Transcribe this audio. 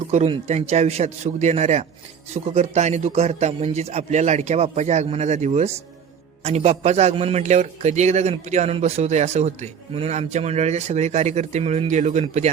करून त्यांच्या आयुष्यात सुख देणाऱ्या सुखकर्ता आणि दुःखहर्ता म्हणजेच आपल्या लाडक्या बाप्पाच्या आगमनाचा दिवस. आणि बाप्पाचं आगमन म्हटल्यावर कधी एकदा गणपती आणून बसवतोय असं होतंय, म्हणून आमच्या मंडळाचे सगळे कार्यकर्ते मिळून गेलो गणपती.